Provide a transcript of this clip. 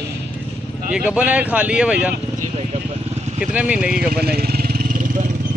ये गब्बन है, खाली है भैया? जी भाई, गब्बन। कितने महीने की गब्बन है ये? तकरीबन।